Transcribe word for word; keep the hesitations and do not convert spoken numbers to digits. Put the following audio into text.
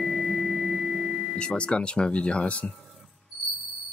Ich weiß gar nicht mehr, wie die heißen.